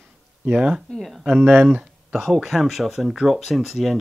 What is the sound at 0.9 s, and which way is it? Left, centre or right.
Speech, centre.